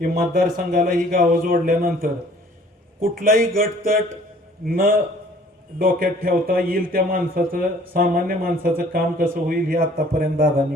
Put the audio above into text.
की मतदारसंघाला ही गावं जोडल्यानंतर कुठलाही गटतट न डोक्यात ठेवता येईल त्या माणसाचं, सामान्य माणसाचं काम कसं होईल हे आतापर्यंत दादांनी.